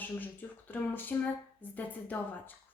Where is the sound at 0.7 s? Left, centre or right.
Left.